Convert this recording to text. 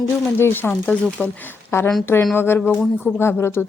देऊ, म्हणजे ही शांत झोपल, कारण ट्रेन वगैरे बघून ही खूप घाबरत होती.